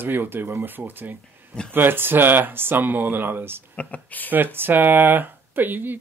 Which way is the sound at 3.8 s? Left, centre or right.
Left.